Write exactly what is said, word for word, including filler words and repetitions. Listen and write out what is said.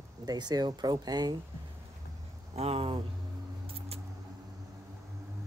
They sell propane. Um,